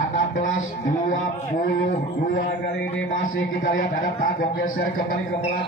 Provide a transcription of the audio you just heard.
16-22 kali ini masih kita lihat ada Tagong geser kembali ke belakang.